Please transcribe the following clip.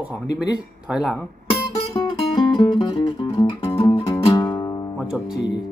ของ diminish ถอยหลัง มาจบ G